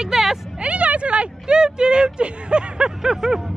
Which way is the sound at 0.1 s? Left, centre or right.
Centre.